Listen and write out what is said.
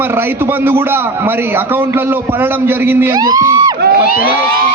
రైతు బంధు కూడా మరి అకౌంట్లలో పడడం జరిగింది అని చెప్పి మరి తెలియజేసుకుంటూ.